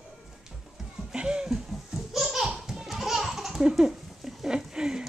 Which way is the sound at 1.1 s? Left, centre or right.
Centre.